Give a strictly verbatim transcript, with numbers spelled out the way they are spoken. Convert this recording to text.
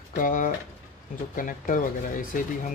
का जो कनेक्टर वगैरह इसे भी हम।